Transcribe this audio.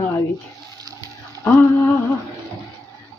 Навіть. А.